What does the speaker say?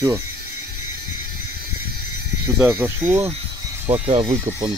Все сюда зашло, пока выкопан.